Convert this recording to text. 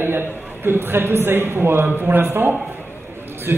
Il n'y a que très peu sailli pour l'instant. Ce